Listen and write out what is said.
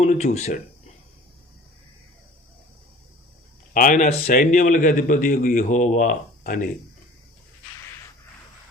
చూశాడు. ఆయన సైన్యములకు అధిపతి యెహోవా అని.